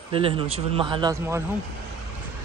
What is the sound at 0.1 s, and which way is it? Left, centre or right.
Speech, centre.